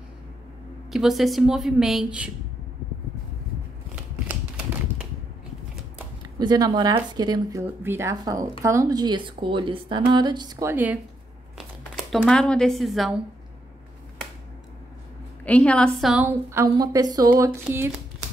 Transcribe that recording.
Que você se movimente. Os enamorados querendo virar, falando de escolhas, tá na hora de escolher. Tomar uma decisão em relação a uma pessoa que